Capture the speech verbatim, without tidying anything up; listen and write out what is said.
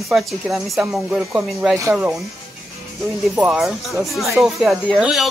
For chicken and Mister Mongrel coming right around doing the bar. So see Sophia there.